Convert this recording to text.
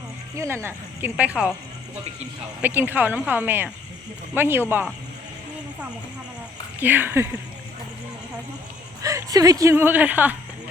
อยู่นั่นน่ะ กินไปเขา ก็ไปกินเขา ไปกินข้าวน้ำเขาแม่ว่าหิวบ่ นี่มันสั่งหมูกระทะมาแล้ว กิน จะไปกินหมูกระทะ